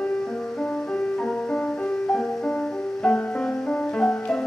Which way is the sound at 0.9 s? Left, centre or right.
Centre.